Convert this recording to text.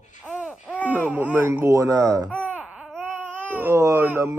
Nợ một mình buồn à? Ôi, nằm.